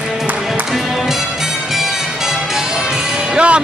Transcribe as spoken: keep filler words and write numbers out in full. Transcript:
Ja.